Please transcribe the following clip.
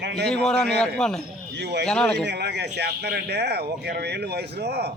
ఇది కూడా చెప్పండి ఈ వయసులో జనాలకి. ఇలాగే చేస్తున్నారంటే ఒక 20 ఏళ్ళు వయసులో.